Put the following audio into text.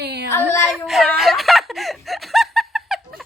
อะไรวะ